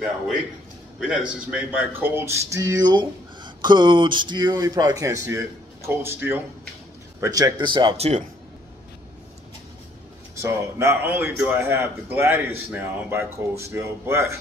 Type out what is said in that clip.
That weight. But yeah, this is made by Coldsteel. Cold Steel. You probably can't see it. Cold Steel. But check this out too. So not only do I have the Gladius now by Cold Steel, but